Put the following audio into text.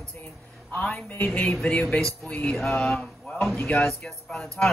I made a video basically, well, you guys guessed by the title.